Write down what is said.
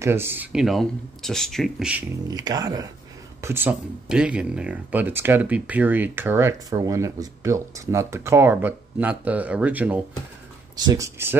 Because, you know, it's a Streetmachine. You gotta put something big in there. But it's got to be period correct for when it was built. Not the car, but not the original 66.